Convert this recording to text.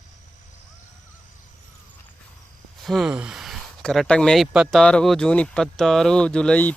ಕರೆಕ್ಟಾಗಿ May 26, June 26, July.